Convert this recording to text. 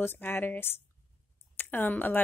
Matters. A lot